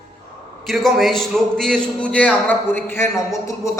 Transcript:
কীরকম এই শ্লোক দিয়ে শুধু যে আমরা পরীক্ষায় নম্বর তুলব।